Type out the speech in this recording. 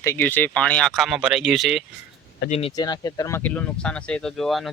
થઈ ગયું છે, પાણી આખામાં ભરાઈ ગયું છે. હજી નીચેના ખેતરમાં કેટલું નુકસાન હશે એ તો જોવાનું.